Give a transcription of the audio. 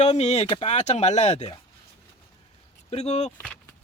수염이 이렇게 바짝 말라야 돼요. 그리고